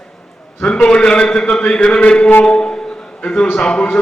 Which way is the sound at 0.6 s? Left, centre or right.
Centre.